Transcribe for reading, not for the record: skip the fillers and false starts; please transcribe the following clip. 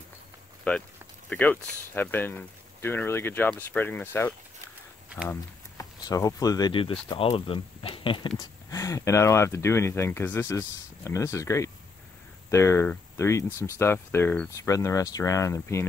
But the goats have been doing a really good job of spreading this out. So hopefully they do this to all of them, and I don't have to do anything, because this is great. They're eating some stuff, they're spreading the rest around, and they're peeing.